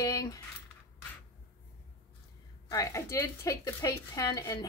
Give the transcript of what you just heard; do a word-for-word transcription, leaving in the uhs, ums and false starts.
All right, I did take the paint pen and